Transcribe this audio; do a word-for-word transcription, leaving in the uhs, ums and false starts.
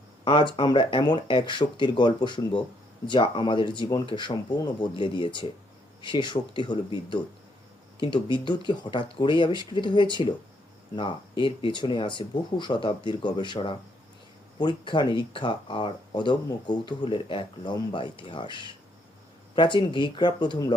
আজ আমরা এমন এক শক্তির গল্প শুনব যা আমাদের জীবনকে সম্পূর্ণ বদলে দিয়েছে। সে শক্তি হলো বিদ্যুৎ। কিন্তু বিদ্যুৎ কি হঠাৎ করেই আবিষ্কৃত হয়েছিল? না, এর পেছনে আছে বহু শতাব্দীর গবেষণা, পরীক্ষা নিরীক্ষা আর অদম্য কৌতূহলের এক লম্বা ইতিহাস। প্রাচীন গ্রিকরা প্রথম।